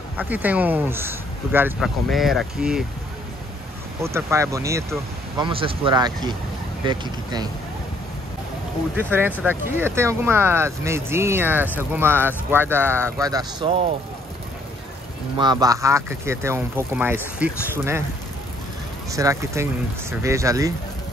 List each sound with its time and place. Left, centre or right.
0.2 s speech: centre
4.0 s speech: centre
8.9 s speech: centre
15.3 s speech: centre
19.1 s speech: centre